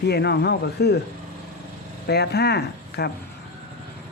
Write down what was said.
พี่น้องเฮาก็คือ 85 ครับ